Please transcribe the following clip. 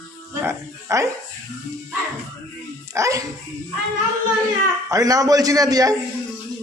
আয় আয়, আমি না বলছি না, দিয়ে আয়।